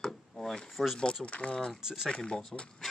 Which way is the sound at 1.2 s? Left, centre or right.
Left.